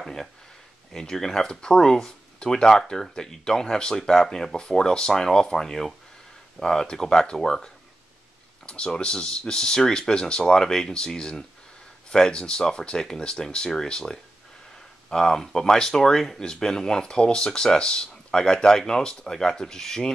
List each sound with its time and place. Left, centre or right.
0.0 s speech: centre